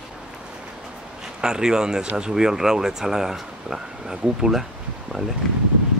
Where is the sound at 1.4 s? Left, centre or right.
Centre.